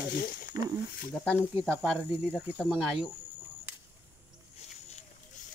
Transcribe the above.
Magatanom kita para dili na kita mangayo.